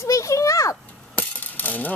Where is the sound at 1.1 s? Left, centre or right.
Left.